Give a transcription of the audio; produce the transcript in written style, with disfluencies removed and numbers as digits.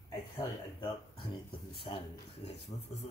I tell you, I felt, I mean, with insanity. Okay, so let's.